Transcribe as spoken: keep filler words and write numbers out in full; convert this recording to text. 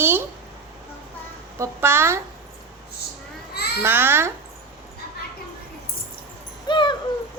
પપ્પા, મા.